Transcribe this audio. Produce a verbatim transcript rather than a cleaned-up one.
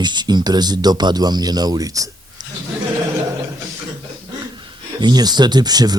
Imprezy dopadła mnie na ulicy. I niestety przy